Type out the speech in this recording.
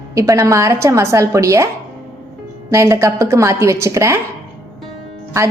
இப்போ நம்ம அரைச்ச மசால் பொடியை நான் இந்த கப்புக்கு மாற்றி வச்சுக்கிறேன்.